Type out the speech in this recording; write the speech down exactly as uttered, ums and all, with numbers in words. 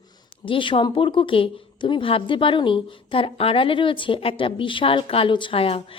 যে সম্পর্ককে তুমি ভাবতে পারোনি, তার আড়ালে রয়েছে একটা বিশাল কালো ছায়া।